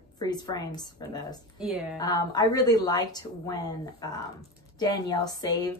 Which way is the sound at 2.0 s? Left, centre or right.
Centre.